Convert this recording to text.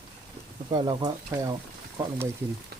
แล้วก็เราก็ค่อยเอาเคาะลงไปอีกทีนึง